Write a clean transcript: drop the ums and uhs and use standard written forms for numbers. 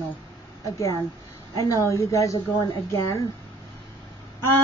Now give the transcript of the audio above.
Again, I know you guys are going again.